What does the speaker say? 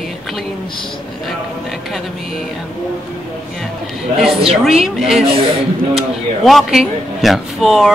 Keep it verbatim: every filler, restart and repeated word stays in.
Cleans the academy and yeah. His dream is walking Yeah. for.